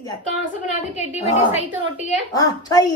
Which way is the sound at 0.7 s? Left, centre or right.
Left.